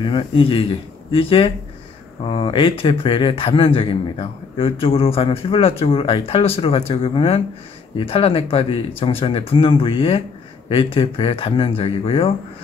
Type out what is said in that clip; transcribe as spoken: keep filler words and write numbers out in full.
이게 이게 이게 어, 에이티에프엘의 단면적입니다. 이쪽으로 가면 fibula 쪽으로, 아니 talus로 가쪽에 보면 이 talar neck body junction에 붙는 부위에 에이티에프의 단면적이고요.